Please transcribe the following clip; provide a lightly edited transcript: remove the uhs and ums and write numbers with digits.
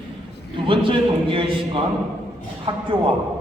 두 번째 동지의식은 학교와